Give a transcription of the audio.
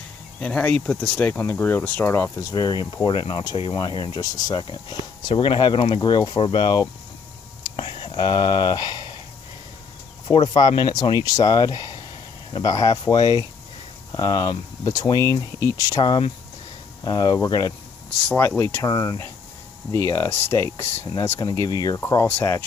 And how you put the steak on the grill to start off is very important, and I'll tell you why here in just a second. So we're going to have it on the grill for about 4 to 5 minutes on each side, and about halfway between each time, we're going to slightly turn the steaks, and that's going to give you your cross hatch.